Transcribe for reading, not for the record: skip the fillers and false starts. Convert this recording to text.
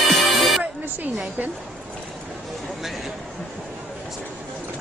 You broke the machine, Nathan.